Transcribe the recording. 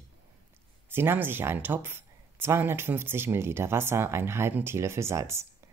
Sie nahmen sich einen Topf, 250 Milliliter Wasser, einen halben Teelöffel Salz.